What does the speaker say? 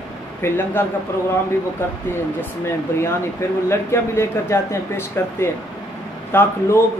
फिर लंगर का प्रोग्राम भी वो करते हैं जिसमें बिरयानी, फिर वो लड़कियां भी लेकर जाते हैं, पेश करते हैं ताकि लोग।